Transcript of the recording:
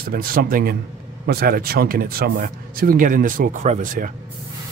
Have been something in, must have had a chunk in it somewhere. See if we can get in this little crevice here.